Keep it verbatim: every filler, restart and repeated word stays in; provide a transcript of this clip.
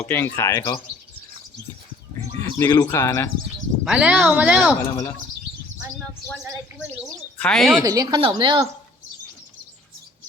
แกล้งขายให้เขา นี่ก็ลูกค้านะ มาเร็ว มาเร็ว มาแล้วมาแล้ว มันมากวนอะไรกูไม่รู้ ใคร เร็วเดี๋ยวเลี้ยงขนมเร็ว